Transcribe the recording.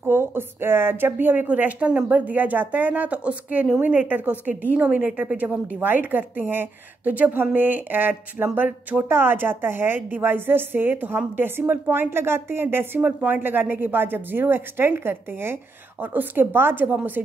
को जब भी हमें कोई रैशनल नंबर दिया जाता है ना, तो उसके न्यूमिनेटर को उसके डिनोमिनेटर पे जब हम डिवाइड करते हैं तो जब हमें नंबर छोटा आ जाता है डिवाइज़र से तो हम डेसिमल पॉइंट लगाते हैं। डेसिमल पॉइंट लगाने के बाद जब ज़ीरो एक्सटेंड करते हैं और उसके बाद जब हम उसे